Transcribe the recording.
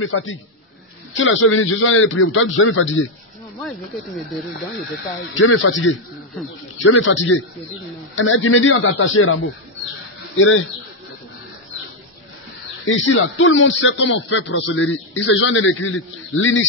Me fatigue. Tu la sois venu, je suis en train de prier pour toi, tu vas me fatiguer. Non, moi, je veux que tu me déroules, donc je ne peux pas. Tu veux me fatiguer. Tu veux me fatiguer. Je dis non. Eh, mais tu me dis on t'a attaché, Rambo. Ici, là, tout le monde sait comment on fait sorcellerie. Il s'est joint d'écrire l'initiative.